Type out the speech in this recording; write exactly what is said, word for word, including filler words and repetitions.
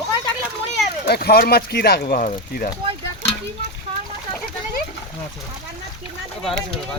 এ, খাওয়ার মাছ কি রাখবো হবে কি রাখবো?